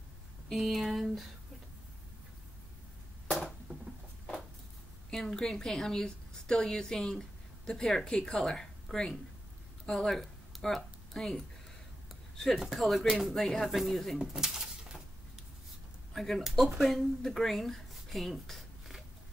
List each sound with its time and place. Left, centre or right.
0.5 s speech: centre
3.7 s a sound: right
5.1 s a woman's voice: centre
12.5 s speech: centre
14.2 s bird: centre
16.1 s speech: centre